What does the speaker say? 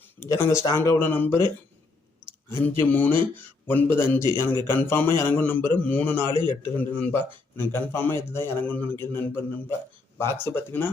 எனக்கு ஸ்ட்ராங்காக உள்ள நம்பரு 5395. எனக்கு கன்ஃபார்மாக இறங்கும் நம்பரு 3482 நண்பா. எனக்கு கன்ஃபார்மாக இதுதான் இறங்கும்னு நினைக்கிறேன் நண்பா. பாக்ஸு பார்த்தீங்கன்னா.